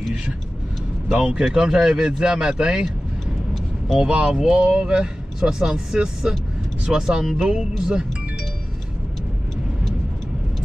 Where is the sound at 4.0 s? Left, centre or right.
Centre.